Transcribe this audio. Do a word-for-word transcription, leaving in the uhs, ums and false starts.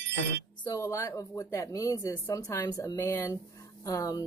So a lot of what that means is sometimes a man um,